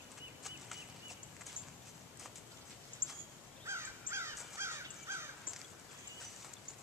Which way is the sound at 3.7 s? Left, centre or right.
Right.